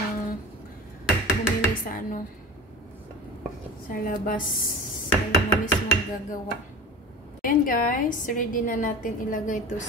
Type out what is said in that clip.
Bumili sa ano, sa labas. Kayo na mismo gagawa. Ayan guys, ready na natin ilagay ito.